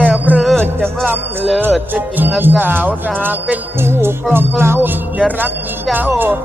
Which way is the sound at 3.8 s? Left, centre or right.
Right.